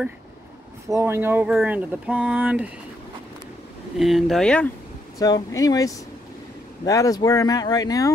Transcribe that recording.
Flowing over into the pond. And yeah, so anyways, that is where I'm at right now.